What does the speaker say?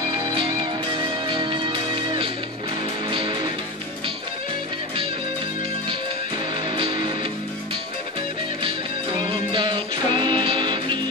From the